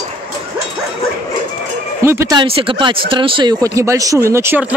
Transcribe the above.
Мы пытаемся копать траншею хоть небольшую, но, черт.